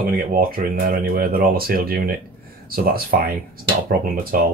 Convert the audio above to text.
Going to get water in there anyway. They're all a sealed unit, so that's fine. It's not a problem at all.